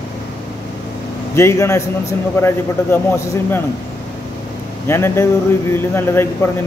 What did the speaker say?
ജയ് ഗണേശ് എന്ന സിനിമ പരാജയപ്പെട്ടത് ആ മോശം സിനിമയാണ്. ഞാൻ എന്റെ ഒരു റിവ്യൂവിൽ നല്ലതാക്കി പറഞ്ഞു.